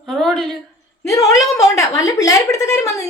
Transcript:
റോഡില്. നീ റോഡിലൊന്നും പോണ്ട, വല്ല പിള്ളേരെ പിടുത്തക്കാരും വന്ന്.